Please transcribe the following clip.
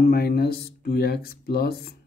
Minus 2x plus.